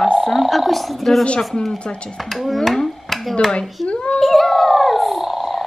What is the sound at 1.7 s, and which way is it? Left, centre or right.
Speech, left.